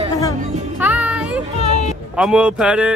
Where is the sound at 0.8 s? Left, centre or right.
Centre.